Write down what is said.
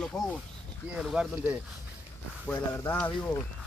Los Jobos, aquí es el lugar donde, pues la verdad, vivo.